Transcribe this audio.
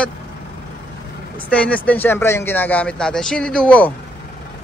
Stainless din syempre yung ginagamit natin. Chili Duo.